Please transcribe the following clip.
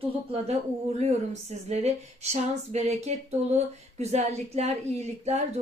Mutlulukla da uğurluyorum sizleri. Şans, bereket dolu, güzellikler, iyilikler dolu.